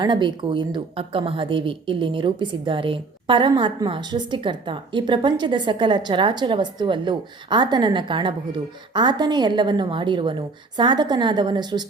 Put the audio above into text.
ಕಾಣಬೇಕು ಎಂದು ಅಕ್ಕ ಮಹಾದೇವಿ ಇಲ್ಲಿ ನಿರೂಪಿಸಿದ್ದಾರೆ. ಪರಮಾತ್ಮ ಸೃಷ್ಟಿಕರ್ತ. ಈ ಪ್ರಪಂಚದ ಸಕಲ ಚರಾಚರ ವಸ್ತುವಲ್ಲೂ ಆತನನ್ನು ಕಾಣಬಹುದು. ಆತನೇ ಎಲ್ಲವನ್ನು ಮಾಡಿರುವನು. ಸಾಧಕನಾದವನು ಸೃಷ್ಟಿ.